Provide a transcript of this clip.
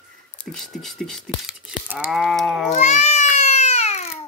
Tiks, tiks, tiks, tiks, tiks. Ah.